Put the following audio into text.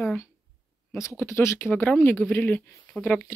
Насколько это тоже килограмм, мне говорили, килограмм.